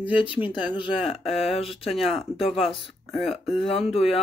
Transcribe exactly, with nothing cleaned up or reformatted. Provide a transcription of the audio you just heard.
Dziećmi, także e, życzenia do Was e, lądują.